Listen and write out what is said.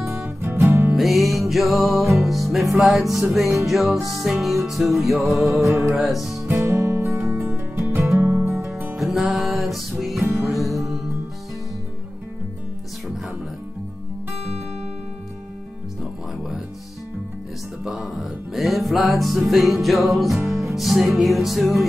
May angels, may flights of angels sing you to your rest. Good night, sweet prince. This is from Hamlet. It's not my words, it's the bard. May flights of angels sing you to